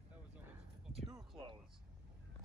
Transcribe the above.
That was almost too close.